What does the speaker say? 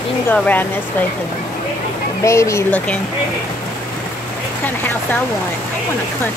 You can go around this way because the baby looking. What kind of house I want? I want a country.